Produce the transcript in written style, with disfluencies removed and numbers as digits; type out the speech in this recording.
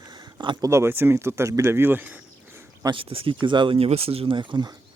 А подобається мені тут теж біля віли. Бачите, скільки зелені висаджено, як воно.